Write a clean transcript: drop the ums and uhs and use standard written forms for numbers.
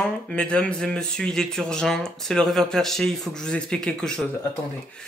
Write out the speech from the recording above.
Mesdames et messieurs, il est urgent. C'est le rêveur perché, il faut que je vous explique quelque chose. Attendez.